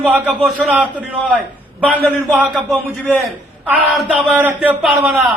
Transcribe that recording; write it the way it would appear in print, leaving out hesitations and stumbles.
মহাকাব্য সোনার তরী নয়, বাঙালির মহাকাব্য মুজিবের আর দাবায় রাখতে পারবে না।